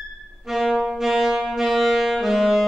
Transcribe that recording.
(no speech)